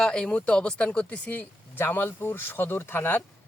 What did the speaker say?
এই মুহূর্তে অবস্থান করতেছি জামালপুর সদর থানার।